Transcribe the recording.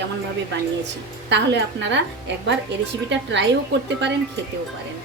কেমনভাবে বানিয়েছি। তাহলে আপনারা একবার এই রেসিপিটা ট্রাইও করতে পারেন, খেতেও পারেন।